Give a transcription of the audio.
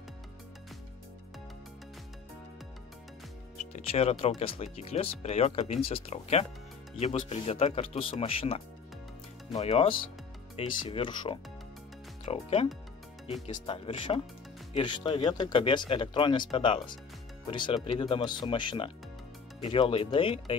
Štai čia yra traukės laikiklis, prie jo kabinsis traukė, ji bus pridėta kartu su mašina. Nuo jos eis į viršų traukė iki stalviršio ir šitoj vietoj kabės elektroninis pedalas, kuris yra pridedamas su mašina. Ir jo laidai